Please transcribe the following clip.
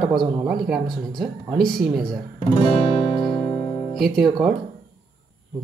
बजाउनु होला, अलिक राम्रो सुनिन्छ। अनि सी मेजर। यति हो कर्ड।